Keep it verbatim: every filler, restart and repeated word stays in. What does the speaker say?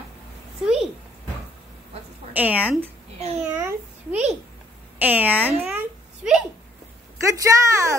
Three. What's this word? And. And three. And. And three. Good job!